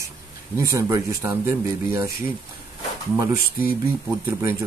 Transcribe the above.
Ini San Burgess Tandem, Baby Yashi, Malus TV, Food Trip Ranger.